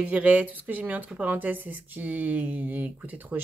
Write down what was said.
Viré, tout ce que j'ai mis entre parenthèses, c'est ce qui coûtait trop